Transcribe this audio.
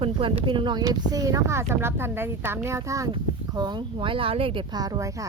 เพื่อนๆพี่ๆน้องๆ FC เนาะค่ะสำหรับท่านใดที่ตามแนวทางของหวยลาวเลขเด็ดพารวยค่ะ